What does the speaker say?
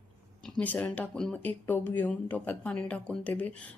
मिश्रण टाकून मग एक टोप घेऊन टोपात पाणी टाकून ते.